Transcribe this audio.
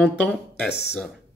Montant S.